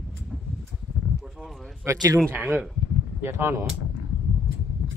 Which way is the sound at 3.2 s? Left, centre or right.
Right.